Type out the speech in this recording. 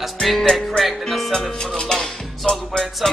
I spit that crack, then I sell it for the low. Soulja Boy, tell.